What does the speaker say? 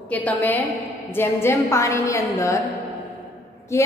કે તમે જેમ જેમ પાણીની અંદર કે